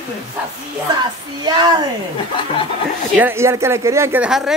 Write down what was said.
Saciade. Y al que le querían que dejar.